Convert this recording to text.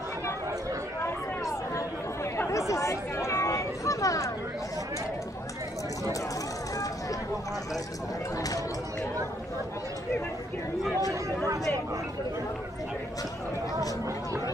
This is, come on.